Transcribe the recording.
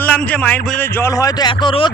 বললাম যে মায়ের পুজোতে জল হয় তো এত রোদ।